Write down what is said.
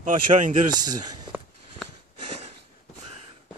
Aşağı indirir sizi.